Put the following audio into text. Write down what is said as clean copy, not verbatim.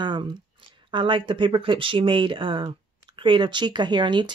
I like the paper clip she made, Creative Chica here on YouTube.